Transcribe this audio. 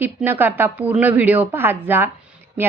Skip न करता पूर्ण व्हिडिओ पाहत जा. मी.